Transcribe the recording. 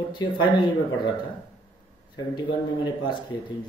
Fourth year final year में पढ़ रहा था। 71 में मैंने पास किए थे।